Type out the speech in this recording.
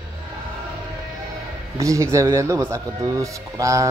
እንግዲህ እግዚአብሔር ያለው መጽሐፍ ቅዱስ፣ ቁርአን።